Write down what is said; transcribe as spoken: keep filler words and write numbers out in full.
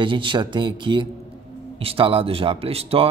A gente já tem aqui instalado já a Play Store.